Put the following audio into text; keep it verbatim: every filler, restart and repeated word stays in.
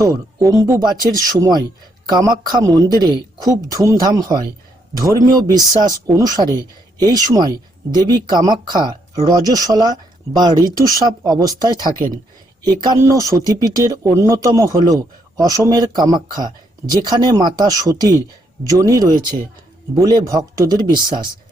অম্বুবাচীর সময় কামাখ্যা মন্দিরে খুব ধুমধাম হয়। ধর্মীয় বিশ্বাস অনুসারে এই সময় দেবী কামাখ্যা রজস্বলা বা ঋতুস্রাব অবস্থায় থাকেন। একান্ন সতীপীঠের অন্যতম হল অসমের কামাখ্যা, যেখানে মাতা সতীর যোনি রয়েছে বলে ভক্তদের বিশ্বাস।